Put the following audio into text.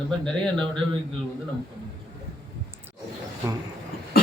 இந்த மாதிரி நிறைய நடவடிக்கைகள் வந்து நம்ம கொண்டு வந்துருக்கோம்.